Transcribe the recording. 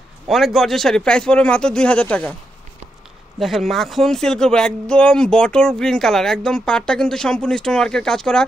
অনেক gorgeous sari, price পড়বে মাত্র 2000 টাকা। দেখেন মাখন সিল্কের উপর একদম bottle green colour, একদম পাটটা কিন্তু সম্পূর্ণ স্টোন ওয়ার্কের কাজ করা।